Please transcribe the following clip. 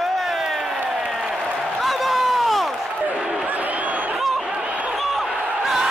¡Vamos!